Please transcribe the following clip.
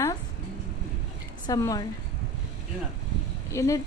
Some more. Yeah. You need.